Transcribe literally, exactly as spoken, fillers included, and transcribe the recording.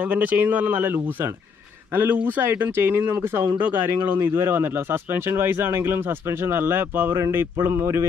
ഇവന്റെ ചെയിൻ എന്ന് പറഞ്ഞാൽ നല്ല ലൂസാണ്. നല്ല ലൂസായിട്ടും ചെയിനിൽ നിന്ന് നമുക്ക് സൗണ്ടോ കാര്യങ്ങളോ ഒന്നും ഇതുവരെ വന്നിട്ടില്ല. സസ്പെൻഷൻ വൈസ് ആണെങ്കിലും സസ്പെൻഷൻ നല്ല പവർ ഉണ്ട്. ഇപ്പോഴും ഒരു.